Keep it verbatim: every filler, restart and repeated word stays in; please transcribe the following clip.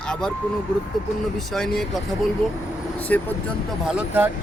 আবার কোনো গুরুত্বপূর্ণ বিষয় নিয়ে কথা বলবো। সে পর্যন্ত ভালো থাক।